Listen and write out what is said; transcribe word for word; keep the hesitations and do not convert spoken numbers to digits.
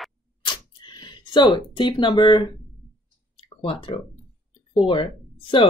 So, tip number quattro, four. So,